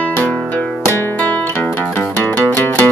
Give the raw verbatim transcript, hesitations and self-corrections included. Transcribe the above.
(no speech)